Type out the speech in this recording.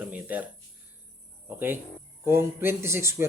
Meter. Okay? Kung 26 square